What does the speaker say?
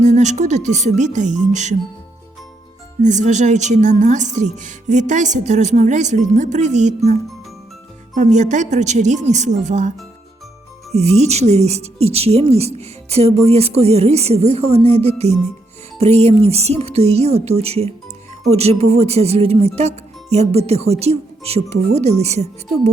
Не нашкодити собі та іншим. Незважаючи на настрій, вітайся та розмовляй з людьми привітно. Пам'ятай про чарівні слова. Ввічливість і чемність – це обов'язкові риси вихованої дитини, приємні всім, хто її оточує. Отже, поводься з людьми так, як би ти хотів, щоб поводилися з тобою.